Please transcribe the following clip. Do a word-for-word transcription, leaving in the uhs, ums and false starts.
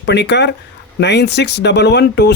Panikar nine six double one two.